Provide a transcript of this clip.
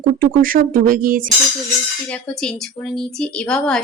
টুকুর সব ডুবে গিয়েছে। চলে এসেছি, দেখো চেঞ্জ করে নিয়েছি। এ বাবা,